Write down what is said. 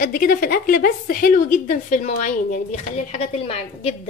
قد كده في الأكل، بس حلو جدا في المواعين، يعني بيخلي الحاجة تلمع جدا.